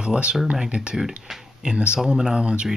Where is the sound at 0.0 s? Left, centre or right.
Right.